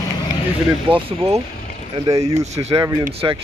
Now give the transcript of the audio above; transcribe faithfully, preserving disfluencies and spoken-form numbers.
Even impossible, and they use cesarean section.